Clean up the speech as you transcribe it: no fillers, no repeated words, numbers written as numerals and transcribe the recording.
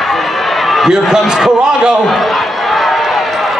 Here comes Carago.